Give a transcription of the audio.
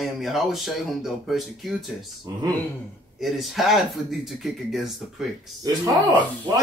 Am Yahawashi whom thou persecutest. It is hard for thee to kick against the pricks. It's hard. Why